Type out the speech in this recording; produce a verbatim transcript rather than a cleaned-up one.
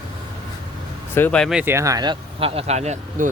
ซื้อไปไม่เสียหายแล้วพระราคาเนี้ยดู